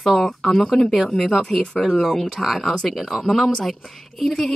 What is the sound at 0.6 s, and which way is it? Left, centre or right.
Speech, centre.